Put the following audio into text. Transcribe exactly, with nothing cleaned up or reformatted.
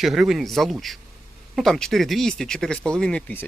Гривень за луч. Ну там чотири тисячі двісті, чотири з половиною тисячі.